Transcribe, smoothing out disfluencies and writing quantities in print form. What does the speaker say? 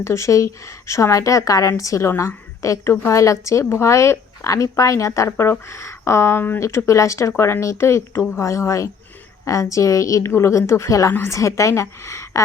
কিন্তু সেই সময়টা কারেন্ট ছিল না, তো একটু ভয় লাগছে। ভয় আমি পাই না, তারপরও একটু প্লাস্টার করা নেই তো একটু ভয় হয় যে ইটগুলো কিন্তু ফেলানো যায়, তাই না?